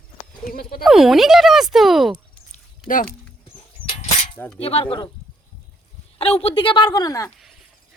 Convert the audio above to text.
অনেক লাটা মাছ তো। দাও, এ বার করো। আরে উপর দিকে বার করো না।